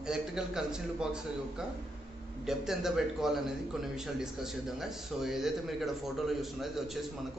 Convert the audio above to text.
Electrical concealed box యొక్క depth ఎంత పెట్టుకోవాలనేది కొన్ని విషయాలు డిస్కస్ చేద్దాం గైస్. సో ఏదైతే మీరు ఇక్కడ ఫోటోలో చూస్తున్నారో ఇది వచ్చేసి మనకు